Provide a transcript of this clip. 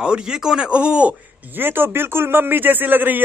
और ये कौन है? ओहो, ये तो बिल्कुल मम्मी जैसी लग रही है।